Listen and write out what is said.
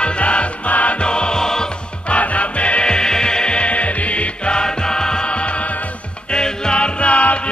Las manos Panamericanas. Es la radio.